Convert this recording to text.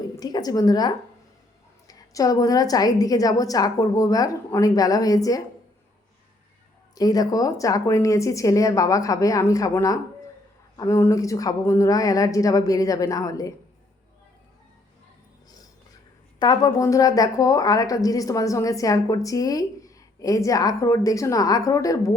ঠিক আছে বন্ধুরা, চলো বন্ধুরা চায়ের দিকে যাব, চা করবো এবার, অনেক বেলা হয়েছে। এই দেখো চা করে নিয়েছি, ছেলে আর বাবা খাবে, আমি খাবো না, আমি অন্য কিছু খাবো বন্ধুরা, অ্যালার্জিটা আবার বেড়ে যাবে না হলে। তারপর বন্ধুরা দেখো আর একটা জিনিস তোমাদের সঙ্গে শেয়ার করছি। এই যে আখরোট দেখছো না, আখরোটের।